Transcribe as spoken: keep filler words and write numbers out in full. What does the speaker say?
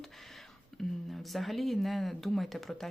Взагалі не думайте про те,